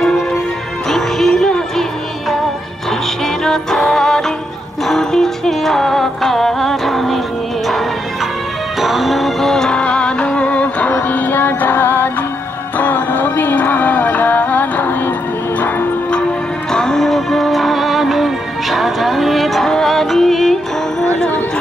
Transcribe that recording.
নিখিল হিয়া কিসের তরে দুলিছে অকারণে। আনো গো আনো ভরিয়া ডালি করবি মালা লয়ে, আনো গো আনো সাজায়ে থালি।